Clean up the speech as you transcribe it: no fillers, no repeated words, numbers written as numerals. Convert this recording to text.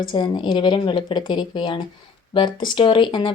സംഭവിച്ചതെന്ന് ഇരുവരും വെളിപ്പെടുത്തിയിരിക്കുകയാണ്. Birth story എന്ന.